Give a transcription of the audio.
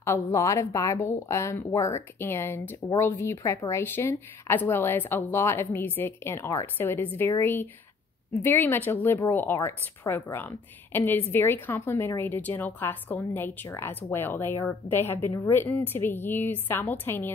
A lot of Bible work and worldview preparation, as well as a lot of music and art. So it is very, very much a liberal arts program, and it is very complementary to general classical nature as well. They have been written to be used simultaneously.